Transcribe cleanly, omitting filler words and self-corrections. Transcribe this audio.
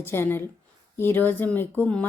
Channel. ఈరోజు మీకు